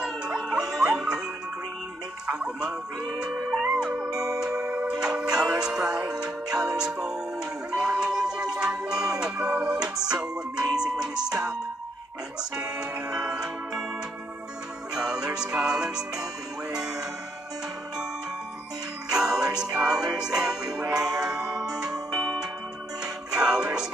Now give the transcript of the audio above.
Then blue and green make aquamarine. Colors bright, colors bold. It's so amazing when you stop and stare. Colors, colors everywhere. Colors, colors everywhere. Colors.